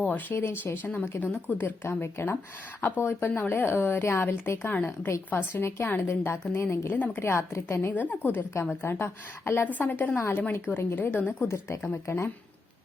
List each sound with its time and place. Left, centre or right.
0.0 s a woman's voice: left
9.7 s a woman's voice: left